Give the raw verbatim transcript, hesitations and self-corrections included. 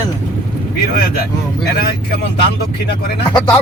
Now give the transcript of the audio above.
ভিড় হয়ে যায়। হুম, ভিড়। এরা কেমন দান দক্ষিণা করে না? তা।